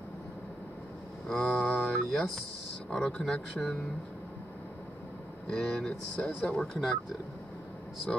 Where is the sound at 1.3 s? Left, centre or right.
Centre.